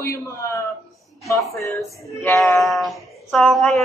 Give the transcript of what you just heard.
Yung mga muscles. Yeah. So, ngayon,